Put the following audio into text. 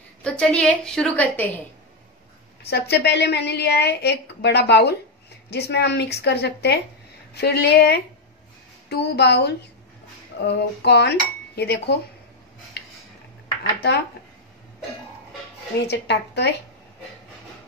तो चलिए शुरू करते हैं। सबसे पहले मैंने लिया है एक बड़ा बाउल जिसमें हम मिक्स कर सकते हैं। फिर लिए है 2 बाउल कॉर्न, ये देखो। आता मी याच्यात टाकतोय।